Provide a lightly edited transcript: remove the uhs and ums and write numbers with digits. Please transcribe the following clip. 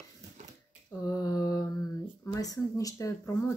Mai sunt niște promoții.